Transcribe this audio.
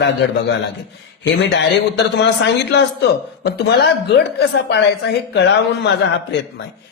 गट बघावा लागेल. हे मी डायरेक्ट उत्तर तुम्हाला सांगितलं असतं, पण तुम्हाला गट कसा पाडायचा हे कळावून माझा हा प्रयत्न आहे.